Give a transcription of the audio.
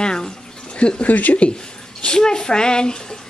Who's Judy? She's my friend.